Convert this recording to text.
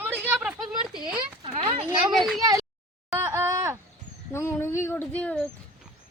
ಹುಡುಗಿಗೆ ಪ್ರಪೋಸ್ ಮಾಡ್ತಿ? ನಮ್ಮ ಹುಡುಗಿಗೆ. ನಮ್ಮ ಹುಡುಗಿ ಹೊಡೆದಿ.